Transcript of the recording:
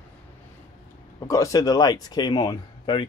I've got to say the lights came on very